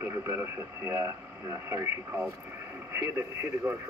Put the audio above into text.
Better benefits, yeah. Sorry she called. She had to go.